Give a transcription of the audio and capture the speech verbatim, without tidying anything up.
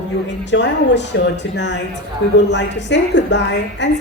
You enjoy our show tonight. We would like to say goodbye and.